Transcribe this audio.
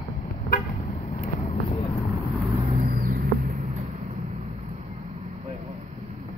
Wait, what?